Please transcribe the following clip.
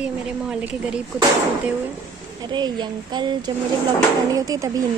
ये मेरे मोहल्ले के गरीब कुत्ते सोते हुए। अरे ये अंकल, जब मुझे ब्लॉगिंग करनी होती है तभी।